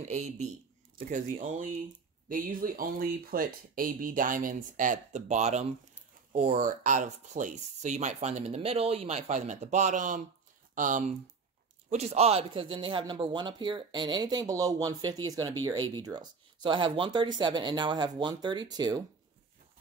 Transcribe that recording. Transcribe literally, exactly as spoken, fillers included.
A B, because the only, they usually only put A B diamonds at the bottom or out of place. So you might find them in the middle, you might find them at the bottom, um, which is odd because then they have number one up here, and anything below one fifty is gonna be your A B drills. So I have one thirty-seven, and now I have one thirty-two.